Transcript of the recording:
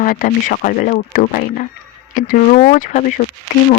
হয়তো আমি সকালবেলা উঠতেও পারি না, কিন্তু রোজ ভাবি সত্যি।